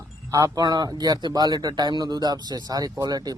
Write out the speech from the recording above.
આ પણ 11થી 12 લીટર ટાઈમનું દૂધ આપશે, સારી ક્વોલિટી.